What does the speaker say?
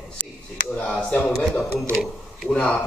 Sì, ora stiamo vivendo appunto una